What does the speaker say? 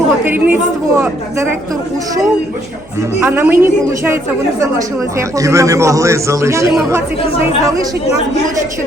Керівництво, директор ушов, а на мені, виходить, вони залишилися. Я І ви не могли залишити, Я не могла цих людей залишити. Нас було.